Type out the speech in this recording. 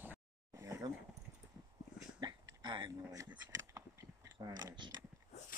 Рядом. Да. Ай, молодец. Хорошо.